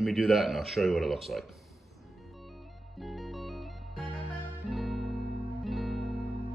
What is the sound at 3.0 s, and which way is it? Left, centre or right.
Music, centre.